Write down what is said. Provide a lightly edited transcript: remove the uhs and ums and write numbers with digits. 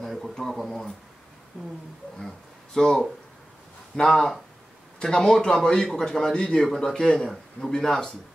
Na kutoka kwa moyo. Yeah. So na changamoto ambayo iko katika ma DJ upande wa Kenya ni ubinafsi.